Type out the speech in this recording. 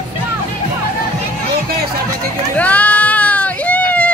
Wow!